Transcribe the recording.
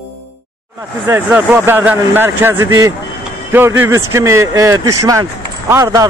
Hörmətli izləyicilər, bura Bərdənin mərkəzidir. Gördüyünüz kimi düşmən ard-arda.